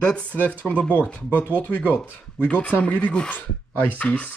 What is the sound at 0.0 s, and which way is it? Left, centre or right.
Speech, left.